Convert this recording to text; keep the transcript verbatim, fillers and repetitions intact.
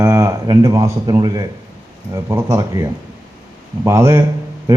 രണ്ട് മാസത്തിനുള്ളിൽ പുറത്തിറക്കുകയാണ്. അപ്പോൾ അത്.